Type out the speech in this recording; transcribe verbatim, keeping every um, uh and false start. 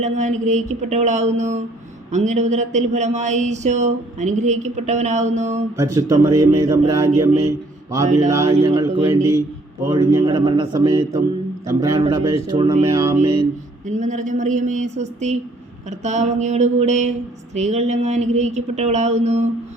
അങ്ങ് അനുഗ്രഹിക്കപ്പെട്ടവളാകുന്നു. അങ്ങയുടെ ഉദരത്തിൻ ഫലമായി ഈശോ അനുഗ്രഹിക്കപ്പെട്ടവനാകുന്നു. പരിശുദ്ധ മറിയമേ തമ്പുരാന്റെ അമ്മേ, പാപികളായ ഞങ്ങൾക്ക് വേണ്ടി ഇപ്പോഴും ഞങ്ങളുടെ മരണസമയത്തും തമ്പുരാനോട് അപേക്ഷിച്ചുകൊള്ളണമേ. ആമേൻ. നന്മ നിറഞ്ഞ മറിയമേ സ്വസ്തി, കർത്താവ് അങ്ങയോടുകൂടെ, സ്ത്രീകളിൽ അങ്ങ് അനുഗ്രഹിക്കപ്പെട്ടവളാകുന്നു.